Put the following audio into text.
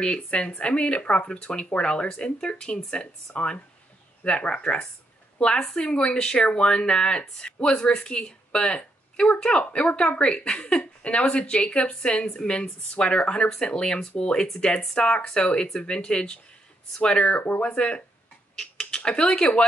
$0.38. I made a profit of $24.13 on that wrap dress. Lastly, I'm going to share one that was risky, but it worked out. It worked out great. And that was a Jacobson's men's sweater, 100% lambswool. It's dead stock, so it's a vintage sweater, or was it? I feel like it